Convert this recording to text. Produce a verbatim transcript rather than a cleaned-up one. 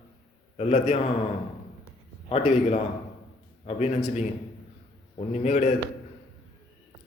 எல்லாத்தையும் ஆட்டி வைக்கலாம் அப்படின்னு நினச்சிப்பீங்க. ஒன்றுமே கிடையாது.